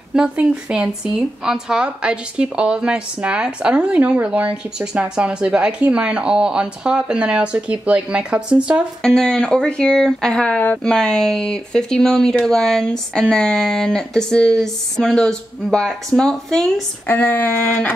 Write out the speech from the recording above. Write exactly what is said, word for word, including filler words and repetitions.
Nothing fancy. On top, I just keep all of my snacks. I don't really know where Lauren keeps her snacks, honestly, but I keep mine all on top, and then I also keep like my cups and stuff. And then over here, I have my fifty millimeter lens, and then this is one of those wax melt things. And then I